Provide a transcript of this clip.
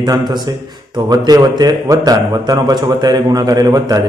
ધન થશે. તો વત્તે વત્તે વત્તા, વત્તાનો પાછો વત્તા એટલે ગુણાકાર એટલે વત્તા જ.